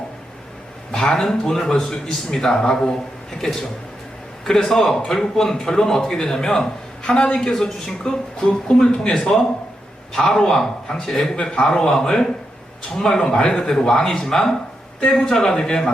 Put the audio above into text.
많은 돈을 벌 수 있습니다. 라고 했겠죠. 그래서 결국은 결론은 어떻게 되냐면 하나님께서 주신 그 꿈을 통해서 바로왕, 당시 애굽의 바로왕을 정말로 말 그대로 왕이지만 떼부자가 되게.